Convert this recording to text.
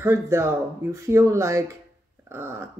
Hurt though. You feel like